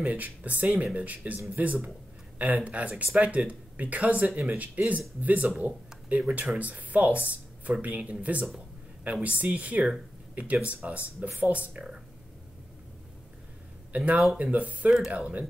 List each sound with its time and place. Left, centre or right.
0.0 s speech: right
13.9 s speech: right